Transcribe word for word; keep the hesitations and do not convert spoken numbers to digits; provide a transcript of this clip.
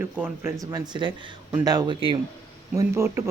Confidence മനസ്സിൽ ഉണ്ടാവുകയും മുൻപോട്ട്.